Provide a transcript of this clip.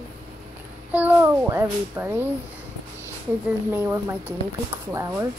Hello, everybody. This is me with my guinea pig Flower.